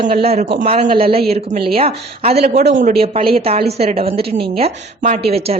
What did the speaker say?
இருக்கும், மரங்கள் எல்லாம் இருக்கும் இல்லையா, அதில் கூட உங்களுடைய பழைய தாலி சரடை வந்துட்டு நீங்கள் மாட்டி வச்சிடலாம்.